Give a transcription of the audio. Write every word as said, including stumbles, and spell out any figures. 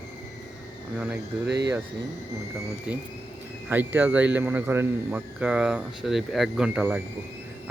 আমি অনেক দূরেই আছি মোটামুটি। হাইটা যাইলে মনে করেন মক্কা শরীফ এক ঘন্টা লাগবে।